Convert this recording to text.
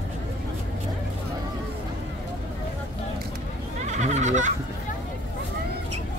Нет.